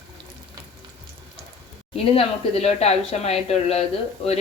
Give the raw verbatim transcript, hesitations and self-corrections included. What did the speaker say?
ഇനി നമുക്കിതിലോട്ട് ആവശ്യമായിട്ടുള്ളത് ഒരു